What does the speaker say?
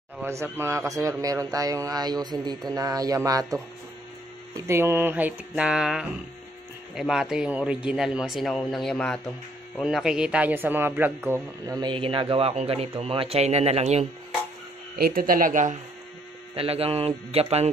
What's up mga kasuwer, meron tayong ayusin dito na Yamato. Ito yung high-tech na Yamato, yung original, mga sinaunang Yamato. Kung nakikita nyo sa mga vlog ko na may ginagawa akong ganito, mga China na lang yun. Ito talaga, talagang Japan.